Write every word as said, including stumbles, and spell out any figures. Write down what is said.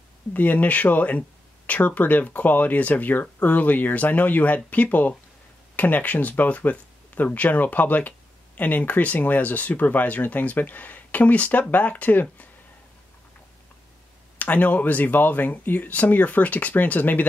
The initial interpretive qualities of your early years. I know you had people connections both with the general public and increasingly as a supervisor and things, but can we step back to, I know it was evolving, you, some of your first experiences, maybe.